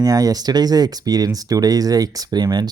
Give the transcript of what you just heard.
Yesterday is a experience, today is a experiment.